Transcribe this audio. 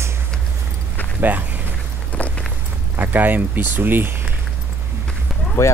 Vean, acá en Pisulí. Voy a